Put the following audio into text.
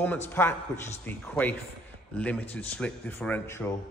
Performance pack, which is the Quaife limited slip differential.